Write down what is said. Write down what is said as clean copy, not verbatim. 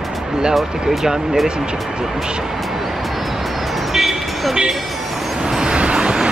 İlla Ortaköy Camii'nde resim çekilecekmiş. So beautiful.